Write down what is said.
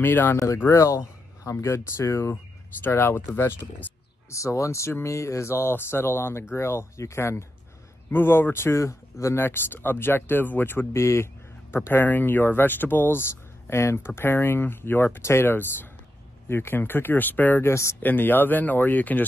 Meat onto the grill, I'm good to start out with the vegetables. So once your meat is all settled on the grill, you can move over to the next objective, which would be preparing your vegetables and preparing your potatoes. You can cook your asparagus in the oven, or you can just